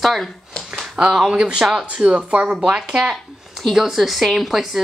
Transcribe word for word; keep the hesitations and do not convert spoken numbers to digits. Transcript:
Started. Uh, I want to give a shout out to Forever Black Cat. He goes to the same places.